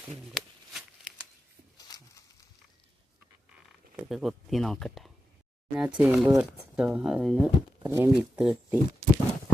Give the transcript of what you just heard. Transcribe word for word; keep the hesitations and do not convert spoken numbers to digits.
ചേമ്പ് ഇത് കൊത്തി നോക്കട്ടെ. ഞാൻ ചേമ്പ് പറിച്ചിട്ടോ, അതിന് ഇത്രയും വിത്ത് കിട്ടി.